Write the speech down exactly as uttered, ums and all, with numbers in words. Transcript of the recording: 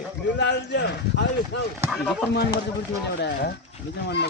भित्र मनपर्छ बुढी एउटा भित्र मन।